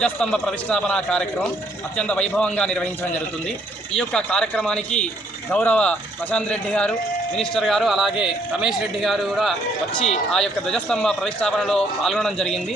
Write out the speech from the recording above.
ధ్వజస్తంభ ప్రతిష్టాపన కార్యక్రమం అత్యంత వైభవంగా నిర్వహించడం జరుగుతుంది. ఈ యొక్క కార్యక్రమానికి గౌరవ ప్రశాంత్ రెడ్డి గారు, మినిస్టర్ గారు, అలాగే రమేష్ రెడ్డి గారు కూడా వచ్చి ఆ యొక్క ధ్వజస్తంభ ప్రతిష్టాపనలో పాల్గొనడం జరిగింది.